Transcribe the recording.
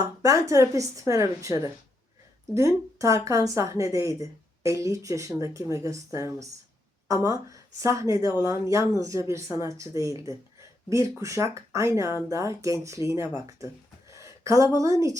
Ben terapist Meral Uçarı. Dün Tarkan sahnedeydi. 53 yaşındaki megastarımız. Ama sahnede olan yalnızca bir sanatçı değildi. Bir kuşak aynı anda gençliğine baktı. Kalabalığın